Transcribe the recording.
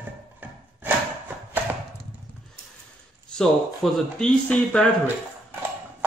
So for the DC battery,